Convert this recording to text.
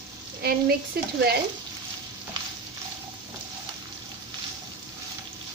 And mix it well.